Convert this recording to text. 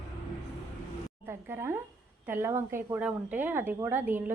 దగ్గర తెల్ల వంకాయ కూడా ఉంటే అది కూడా దీనిలో.